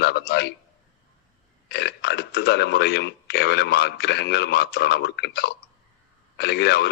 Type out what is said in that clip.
നടന്നാൽ അടുത്ത തലമുറയും കേവലം ആഗ്രഹങ്ങൾ മാത്രമാണ് അവർക്കുണ്ടാവുക. അല്ലെങ്കിൽ അവർ.